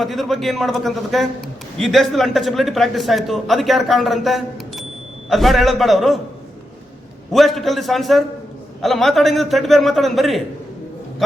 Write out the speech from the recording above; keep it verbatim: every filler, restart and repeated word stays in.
ಮತ್ತೆ ಇದ್ರ ಬಗ್ಗೆ ಏನು ಮಾಡ್ಬೇಕಂತದಕ್ಕೆ? ಈ ದೇಶದಲ್ಲಿ ಅನ್ಟಚಬಿಲಿಟಿ ಪ್ರಾಕ್ಟೀಸ್ ಆಯಿತು, ಅದಕ್ಕೆ ಯಾರು ಕಾರಣರಂತೆ? ಅದು ಬೇಡ, ಹೇಳೋದು ಬೇಡ ಅವರು. Who has to tell this answer? ಅಲ್ಲ, ಮಾತಾಡಂಗಿದ್ರೆ ಥ್ರೆಡ್ ಬೇರೆ ಮಾತಾಡೋಣ ಬರ್ರಿ.